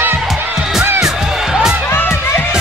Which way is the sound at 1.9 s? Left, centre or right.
Left.